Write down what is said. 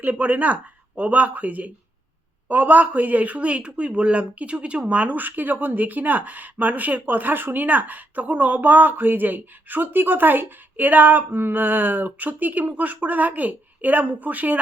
দেখলে পরে না অবাক হয়ে যাই, অবাক হয়ে যাই। শুধু এইটুকুই বললাম, কিছু কিছু মানুষকে যখন দেখি না, মানুষের কথা শুনি না, তখন অবাক হয়ে যাই। সত্যি কথাই এরা সত্যি কি মুখোশ পরে থাকে? এরা মুখোশের।